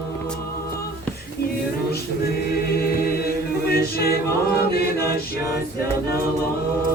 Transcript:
І рушник вишиваний на щастя дала.